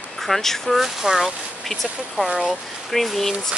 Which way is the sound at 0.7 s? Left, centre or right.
Centre.